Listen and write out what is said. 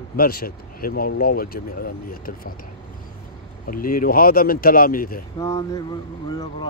مرشد رحمه الله والجميع على نية الفاتحة. الليل وهذا من تلاميذه. ثاني من.